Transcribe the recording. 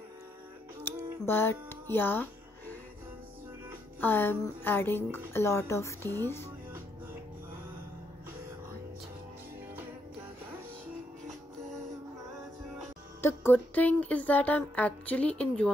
But yeah, I'm adding a lot of these. The good thing is that I'm actually enjoying.